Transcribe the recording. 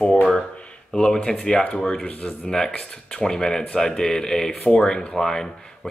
For the low intensity afterwards, which is the next 20 minutes, I did a 4 incline with